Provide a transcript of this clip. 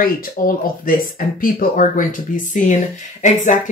All of this, and people are going to be seeing exactly.